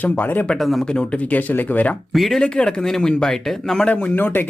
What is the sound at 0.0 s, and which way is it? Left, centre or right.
Speech, left.